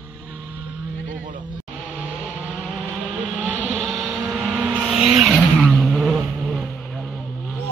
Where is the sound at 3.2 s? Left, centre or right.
Centre.